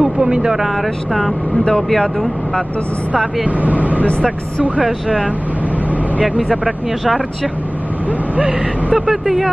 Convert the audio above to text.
Pół pomidora, a reszta do obiadu. A to zostawię. To jest tak suche, że jak mi zabraknie żarcia, to będę jadła.